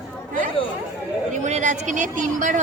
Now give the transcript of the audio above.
রিমনের আজকে নিয়ে তিনবার।